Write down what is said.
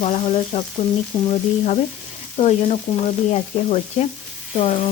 বলা হলো সব এমনি কুমড়ো দিয়েই হবে, তো ওই জন্য কুমড়ো দিয়ে আজকে হচ্ছে। তো।